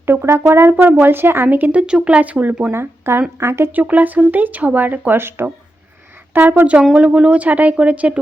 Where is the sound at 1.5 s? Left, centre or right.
Right.